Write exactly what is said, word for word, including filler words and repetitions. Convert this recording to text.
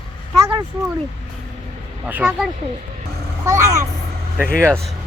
ঠাকুর ফুল। আসো। ঠাকুর ফুল, কলা গাছ। দেখি গাছ।